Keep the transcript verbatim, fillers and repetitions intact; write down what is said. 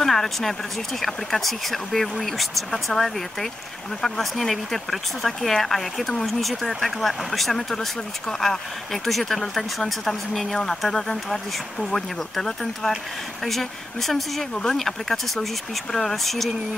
Náročné, protože v těch aplikacích se objevují už třeba celé věty a vy pak vlastně nevíte, proč to tak je a jak je to možné, že to je takhle a proč tam je tohle slovíčko a jak to, že tenhle ten člen se tam změnil na tenhle ten tvar, když původně byl tenhle ten tvar. Takže myslím si, že mobilní aplikace slouží spíš pro rozšíření.